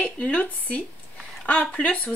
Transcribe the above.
L'outil. En plus, vous